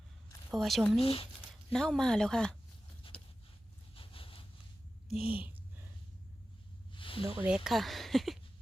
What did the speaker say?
เพราะว่าช่วงนี้หนาวมาแล้วค่ะ นี่ ดอกเล็กค่ะ